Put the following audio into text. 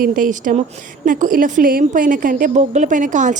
తింటే ఇష్టము. నాకు ఇలా ఫ్లేమ్ పైన కంటే బొగ్గుల పైన కాల్చి.